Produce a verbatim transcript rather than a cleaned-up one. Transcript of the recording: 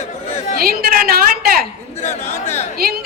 இந்திரன் ஆண்ட. இந்த.